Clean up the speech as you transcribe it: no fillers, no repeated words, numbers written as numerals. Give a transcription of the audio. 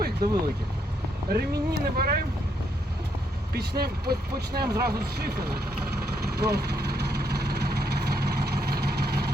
До великих. Ремінні не беремо. Почнемо зразу з шифена. Просто.